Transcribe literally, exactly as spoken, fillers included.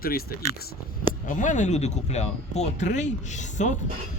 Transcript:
триста X. А в мене люди купляли по три шістсот.